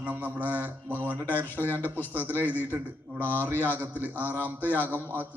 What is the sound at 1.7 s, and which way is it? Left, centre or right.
Speech, left.